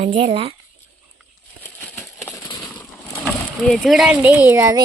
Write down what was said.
మంచిగా మీరు చూడండి, ఇది అదే.